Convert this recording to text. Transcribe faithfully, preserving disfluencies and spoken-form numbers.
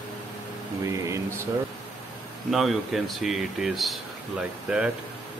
We insert. Now you can see it is like that.